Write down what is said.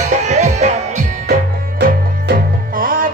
हे स्वामी।